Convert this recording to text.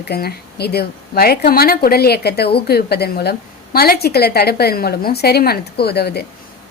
இருக்குங்க. இது வழக்கமான குடல் இயக்கத்தை ஊக்குவிப்பதன் மூலம் மலச்சிக்கலை தடுப்பதன் மூலமும் செரிமானத்துக்கு உதவுது.